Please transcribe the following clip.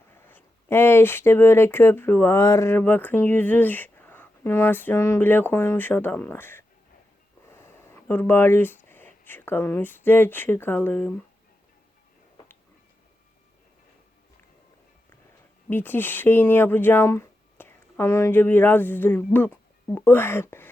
İşte böyle köprü var. Bakın yüzüş animasyonu bile koymuş adamlar. Dur bari üst çıkalım. Üste çıkalım. Bitiş şeyini yapacağım. Ama önce biraz yüzelim.